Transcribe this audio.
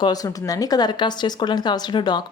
ఉంటుందండి. ఇక దరఖాస్తు చేసుకోవడానికి అవసరం.